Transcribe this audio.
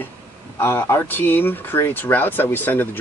Our team creates routes that we send to the